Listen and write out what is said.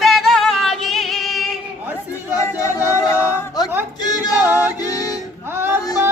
ಹಸಿದ ಜನರ ಹಕ್ಕಿಗಾಗಿ. ಆತ್ಮ.